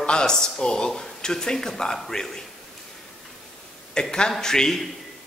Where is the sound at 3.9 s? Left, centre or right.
Left.